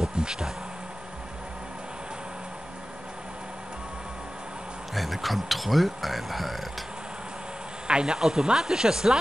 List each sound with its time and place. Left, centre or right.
0.1 s bee: centre
4.9 s speech: centre
7.9 s speech: right